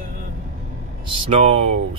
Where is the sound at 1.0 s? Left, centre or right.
Centre.